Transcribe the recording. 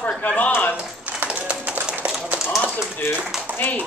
Come on. Awesome, dude. Hey.